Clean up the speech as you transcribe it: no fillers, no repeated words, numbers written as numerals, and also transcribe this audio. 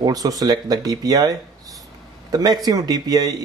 Also select the DPI. The maximum DPI